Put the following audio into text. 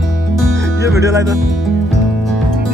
यो भिडियोलाई त।